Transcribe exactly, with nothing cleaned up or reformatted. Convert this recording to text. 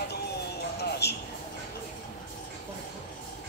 Haddad.